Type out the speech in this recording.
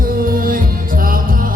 ยชาวใต้